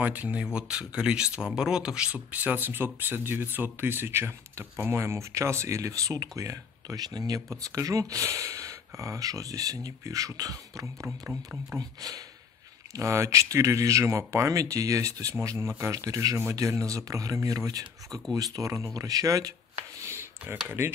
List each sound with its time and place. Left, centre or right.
0.0 s speech: right
12.9 s speech: right
20.0 s a sound: right
20.8 s speech: right